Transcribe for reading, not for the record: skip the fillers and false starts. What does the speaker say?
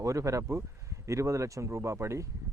ஒரு பரப்பு 20 லட்சம் ரூபாய் படி.